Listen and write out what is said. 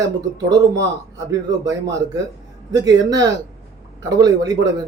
நமக்கு தொடருமா அப்படின்ற ஒரு பயமாக இருக்குது. இதுக்கு என்ன கடவுளை வழிபட வேண்டும்?